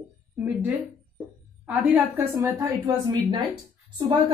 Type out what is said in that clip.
Mid day. आधी रात का समय था, it was midnight. सुबह का।